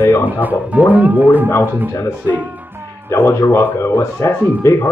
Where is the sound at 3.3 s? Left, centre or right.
Left.